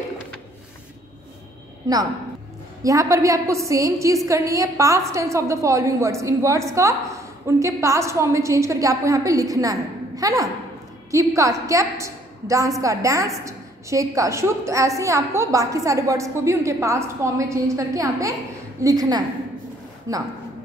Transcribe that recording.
ना यहाँ पर भी आपको सेम चीज़ करनी है, past tense of the following words, in words का उनके पास्ट फॉर्म में चेंज करके आपको यहाँ पे लिखना है, है ना। कीप का केप्ट, डांस का डांस्ड, शेक का शुक। तो ऐसे ही आपको बाकी सारे वर्ड्स को भी उनके पास्ट फॉर्म में चेंज करके यहाँ पे लिखना है ना।